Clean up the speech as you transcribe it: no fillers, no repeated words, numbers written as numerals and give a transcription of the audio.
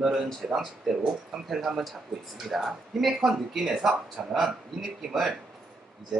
오늘은 제 방식대로 형태를 한번 잡고 있습니다. 히메컷 느낌에서 저는 이 느낌을 이제